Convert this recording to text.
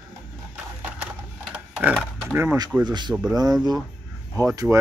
As mesmas coisas sobrando. Hot.